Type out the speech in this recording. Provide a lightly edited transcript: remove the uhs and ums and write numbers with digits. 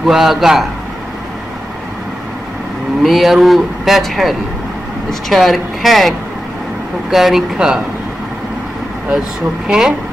Guaga Meru Patel Star Kanika. Okay.